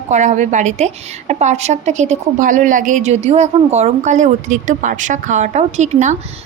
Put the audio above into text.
করা হবে বাড়িতে। আর পাট শাকটা খেতে খুব ভালো লাগে, যদিও এখন গরমকালে অতিরিক্ত পাট শাক খাওয়াটাও ঠিক না।